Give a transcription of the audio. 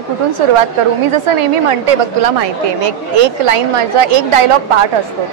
कुठून सुरुवात करू? मी जसं नेहमी म्हणते बघ, तुला माहिती आहे, मी एक लाईन, माझा एक डायलॉग पाठ असतो.